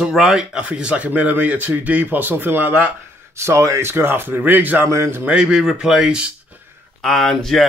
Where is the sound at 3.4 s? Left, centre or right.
Right.